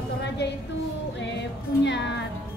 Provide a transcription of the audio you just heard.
Toraja itu punya.